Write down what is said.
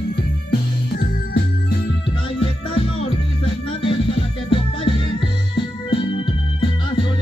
Cayetano Ortiz Hernández para que acompañe a.